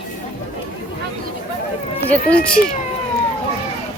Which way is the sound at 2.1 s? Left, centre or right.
Centre.